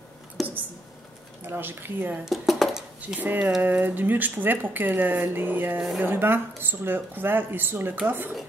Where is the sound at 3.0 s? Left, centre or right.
Right.